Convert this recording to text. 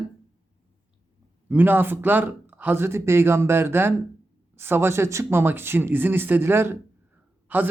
Münafıklar Hazreti Peygamber'den savaşa çıkmamak için izin istediler.